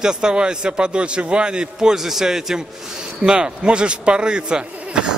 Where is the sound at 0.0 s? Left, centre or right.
Centre.